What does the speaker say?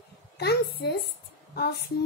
Consists of